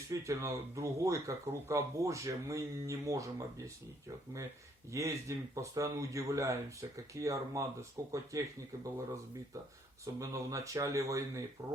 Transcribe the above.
Действительно, другой, как рука Божья, мы не можем объяснить. Вот мы ездим, постоянно удивляемся, какие армады, сколько техники было разбито, особенно в начале войны.